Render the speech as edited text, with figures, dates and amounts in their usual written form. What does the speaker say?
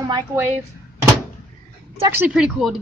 Microwave. It's actually pretty cool to